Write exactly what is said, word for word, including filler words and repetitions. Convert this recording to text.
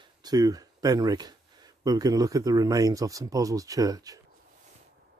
To Benrig, where we're going to look at the remains of Saint Boswell's Church.